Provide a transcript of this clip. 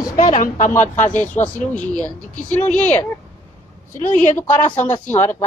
Esperando para modo fazer sua cirurgia. De que cirurgia? Cirurgia do coração da senhora. Que vai